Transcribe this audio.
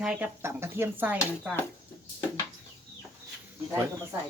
ไทยกับตำกระเทียมใส่นะจ้ะ ดีไทยก็มาใส่